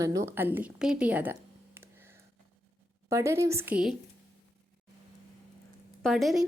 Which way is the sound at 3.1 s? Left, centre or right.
Centre.